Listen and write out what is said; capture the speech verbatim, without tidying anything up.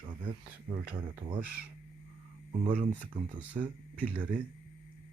Adet ölçü aleti var. Bunların sıkıntısı pilleri.